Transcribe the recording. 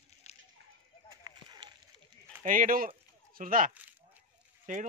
ଏଇ ସୁରଦା। ସେଇଠୁ।